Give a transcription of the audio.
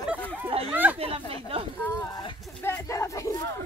La Yuri te la peinó. Ve, te la peinó.